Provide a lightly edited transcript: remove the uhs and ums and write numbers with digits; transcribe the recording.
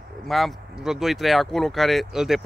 Mai am vreo 2-3 acolo care îl depășesc.